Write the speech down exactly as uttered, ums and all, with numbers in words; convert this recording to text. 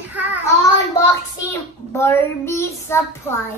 Unboxing Barbie supply.